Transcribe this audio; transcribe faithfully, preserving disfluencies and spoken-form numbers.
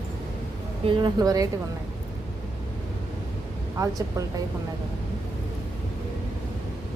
ఇవి చూడండి, వెరైటీగా ఉన్నాయి. ఆల్చెప్పల టైప్ ఉన్నాయి కదా.